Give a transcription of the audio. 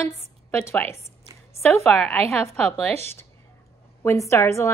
Once, but twice. So far, I have published When Stars Align.